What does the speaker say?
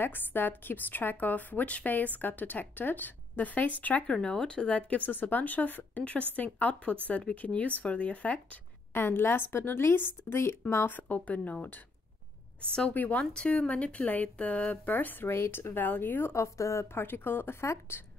That keeps track of which face got detected, the FaceTracker node that gives us a bunch of interesting outputs that we can use for the effect, and last but not least, the mouth open node. So we want to manipulate the birth rate value of the particle effect.